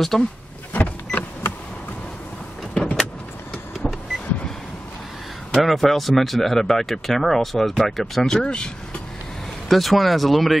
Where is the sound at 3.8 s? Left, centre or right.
Centre.